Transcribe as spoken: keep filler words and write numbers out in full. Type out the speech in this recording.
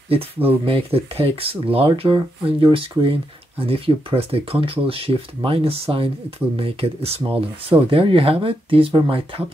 it will make the text larger on your screen, and if you press the Control Shift minus sign, it will make it smaller. So there you have it. These were my top